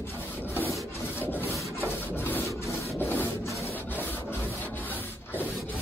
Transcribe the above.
(no speech)